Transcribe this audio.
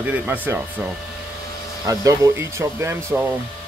I did it myself. So I double each of them. So